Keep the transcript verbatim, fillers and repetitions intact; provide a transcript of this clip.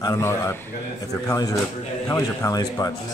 I don't know uh, if they're penalties or penalties are penalties, but.